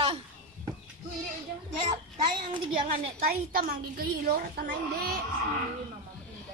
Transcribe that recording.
Tayo ang digyangan eh. Tayo hitamang gigayilo, tanay hindi.